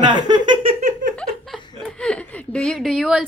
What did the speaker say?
Do you also?